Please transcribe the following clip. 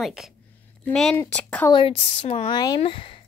Like mint colored slime.